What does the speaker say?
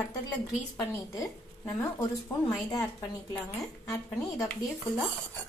பட்டரில் grease பண்ணிவிட்டு நம்ம ஒரு ஸ்பூன் மைதா ஆட் பண்ணிக்கலாங்க. ஆட் பண்ணி இதை அப்படியே ஃபுல்லாக